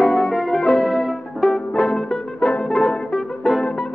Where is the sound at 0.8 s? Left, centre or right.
Centre.